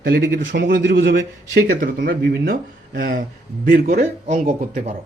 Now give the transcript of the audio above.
তাহলে এটা কি একটু সমকোণী ত্রিভুজ হবে। সেই ক্ষেত্রে তোমরা বিভিন্ন বের করে অঙ্ক করতে পারো।